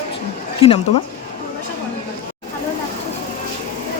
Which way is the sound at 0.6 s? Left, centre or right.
Left.